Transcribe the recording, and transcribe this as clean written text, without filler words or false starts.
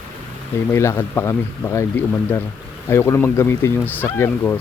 Eh, may lakad pa kami, baka hindi umandar. Ayoko naman gamitin yung sasakyan ko.